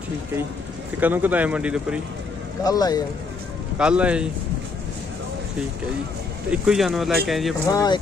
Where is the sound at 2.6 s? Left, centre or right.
Centre.